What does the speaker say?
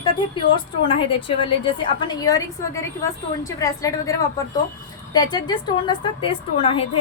तर हे pure stone आहे त्याचेवाले. जसे आपण इयरिंग्स वगैरे किंवा स्टोनचे ब्रेसलेट वगैरे वापरतो, त्याच्यात जे स्टोन असतात ते स्टोन आहेत हे.